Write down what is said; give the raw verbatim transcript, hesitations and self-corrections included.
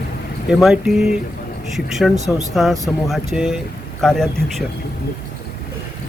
M I T शिक्षण संस्था समूहाचे कार्याध्यक्ष.